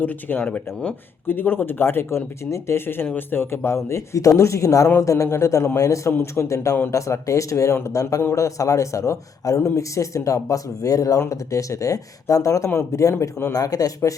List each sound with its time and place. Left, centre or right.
0.0 s speech: left
1.3 s speech: left